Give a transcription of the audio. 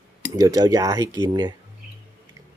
เดี๋ยวจะเอายาให้กินไง